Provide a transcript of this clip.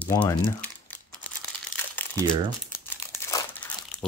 One here.